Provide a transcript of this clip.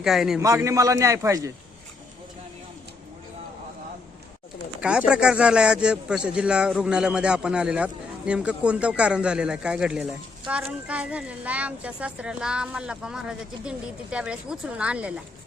काय नेमकी? मागणी मला न्याय पाहिजे. काय प्रकार झालाय आज जिल्हा रुग्णालयामध्ये आपण आलेला आहात, नेमकं कोणतं कारण झालेलं आहे, काय घडलेलं आहे? कारण काय झालेलं आहे, आमच्या सासऱ्याला मल्लाप्पा महाराजाची दिंडी ती त्यावेळेस उचलून आणलेला आहे.